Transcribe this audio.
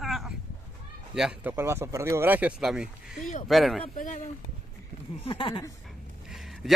Ya, tocó el vaso perdido. Gracias, Tami. Espérenme. Está pegado. Ya.